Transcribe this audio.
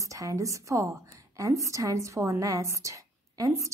Stands for. N stands for nest. N.